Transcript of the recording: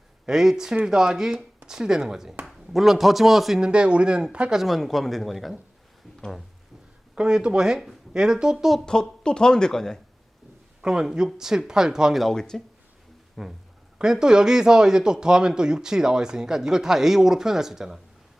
A7 더하기 7 되는 거지. 물론 더 집어넣을 수 있는데 우리는 8까지만 구하면 되는 거니까. 그러면 또 뭐 해? 얘는 또 더하면 될 거 아니야. 그러면 6, 7, 8 더한 게 나오겠지? 그냥 또 여기서 이제 또 더하면 또 6, 7이 나와 있으니까 이걸 다 A5로 표현할 수 있잖아.